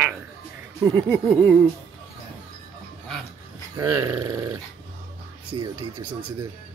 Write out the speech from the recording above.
See, her teeth are sensitive.